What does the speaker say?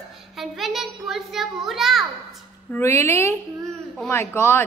And when it pulls the board out. Really? Oh my God.